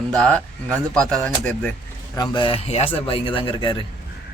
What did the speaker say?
வந்தால் இங்கே வந்து பார்த்தா தாங்க தெரியுது. ரொம்ப யாசர் பாய் இங்கே தாங்க இருக்கார்.